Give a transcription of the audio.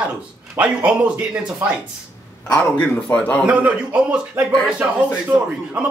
Battles? Why you almost getting into fights? I don't get into fights. No, you almost, like, bro, that's your whole story. I'm gonna